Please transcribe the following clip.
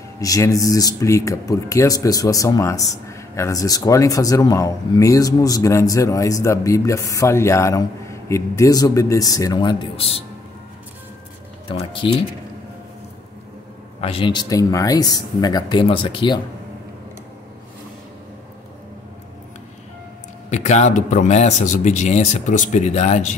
Gênesis explica por que as pessoas são más. Elas escolhem fazer o mal. Mesmo os grandes heróis da Bíblia falharam e desobedeceram a Deus. Então aqui a gente tem mais megatemas aqui, ó. Pecado, promessas, obediência, prosperidade.